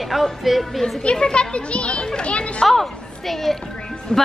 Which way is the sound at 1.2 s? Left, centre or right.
Left.